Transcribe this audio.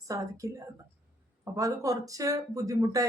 സാധിക്കില്ല എന്ന്. അപ്പോൾ അത് കുറച്ച് ബുദ്ധിമുട്ടായി.